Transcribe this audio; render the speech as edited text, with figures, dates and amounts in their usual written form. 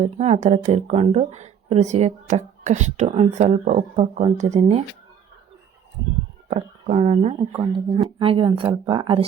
ಆ ಥರ ತಿರ್ಕೊಂಡು ರುಚಿಗೆ ತಕ್ಕಷ್ಟು ಒಂದು ಸ್ವಲ್ಪ ಉಪ್ಪು ಹಾಕ್ಕೊತಿದ್ದೀನಿ. ಹಾಕ್ಕೊಳ್ಳೋಣ ಹಾಕ್ಕೊಂಡಿದ್ದೀನಿ. ಹಾಗೆ ಒಂದು ಸ್ವಲ್ಪ ಅರಿಶಿನ.